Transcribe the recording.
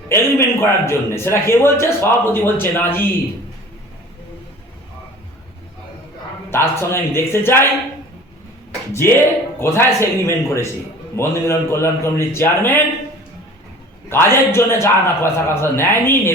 Agreement করার জন্য। সেটা কে বলছে? সভাপতি বলছে, নাজির। তার সঙ্গে আমি দেখতে চাই যে কোথায় সে এগ্রিমেন্ট করেছে। বন্ধু মিলন কল্যাণ কমিটির চেয়ারম্যান কাজের জন্য চা না পয়সা কাসা নেয়নি।